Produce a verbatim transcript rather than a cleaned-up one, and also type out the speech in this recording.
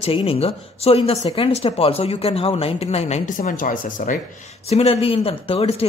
Chaining. So in the second step also you can have ninety-nine, ninety-seven choices, right? Similarly, in the third stage.